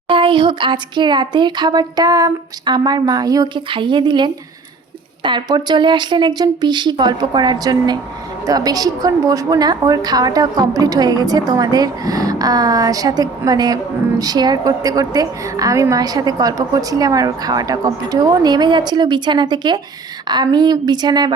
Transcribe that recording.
যাই হোক, আজকে রাতের খাবারটা আমার মাই ওকে খাইয়ে দিলেন। তারপর চলে আসলেন একজন পিসি গল্প করার জন্যে। তো বেশিক্ষণ বসবো না, ওর খাওয়াটা কমপ্লিট হয়ে গেছে। তোমাদের সাথে মানে শেয়ার করতে করতে আমি মায়ের সাথে গল্প করছিলাম আর ওর খাওয়াটা কমপ্লিট হয়ে ও নেমে যাচ্ছিলো বিছানা থেকে। আমি বিছানায়।